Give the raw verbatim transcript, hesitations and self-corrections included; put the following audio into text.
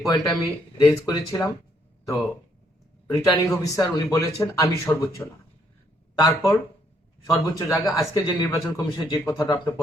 Point আমি raise করেছিলাম। তো রিটার্নিং অফিসার উনি বলেছেন আমি সর্বোচ্চ না। তারপর সর্বোচ্চ জায়গা আজকে যে নির্বাচন কমিশন যে কথাটা আপনি।